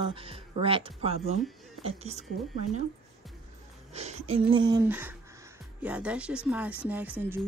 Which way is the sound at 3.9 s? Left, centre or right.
Right.